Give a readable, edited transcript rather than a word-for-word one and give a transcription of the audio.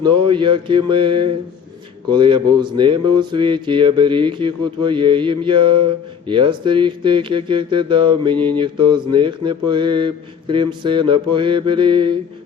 Як і ми. Коли я був з ними у світі, я беріг їх у Твоє ім'я. Я стеріг тих, яких Ти дав мені, ніхто з них не погиб, крім сина погибелі.